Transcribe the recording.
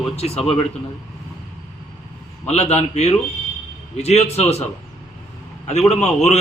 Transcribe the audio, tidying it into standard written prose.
వచ్చి సభ పెడుతున్నది. మళ్ళీ దాని పేరు విజయోత్సవ సభ. అది కూడా మా ఊరు.